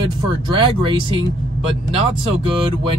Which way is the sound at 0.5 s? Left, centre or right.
Right.